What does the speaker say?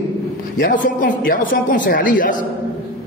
Ya no son concejalías.